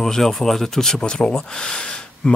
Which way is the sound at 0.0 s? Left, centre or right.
Centre.